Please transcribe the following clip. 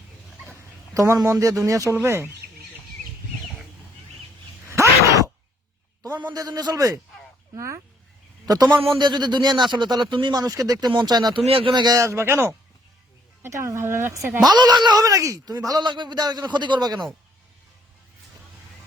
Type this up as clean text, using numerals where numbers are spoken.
তোমার মন দিয়ে দুনিয়া চলবে? হ্যাঁ, বলো। তোমার মন দিয়ে দুনিয়া চলবে? না। তো তোমার মন দিয়ে যদি দুনিয়া না চলে, তাহলে তুমি মানুষকে দেখতে মন চায় না, তুমি একজনের গায়ে আসবা কেন? এটা আমার ভালো লাগছে তাই। ভালো লাগলে হবে নাকি? তুমি ভালো লাগবে বিধায় আরেকজনের ক্ষতি করবা কেন?